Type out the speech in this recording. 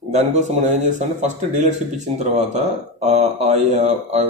దానికోసం మనం ఏం చేస్తామంటే ఫస్ట్ డీలర్షిప్ ఇచ్చిన తర్వాత.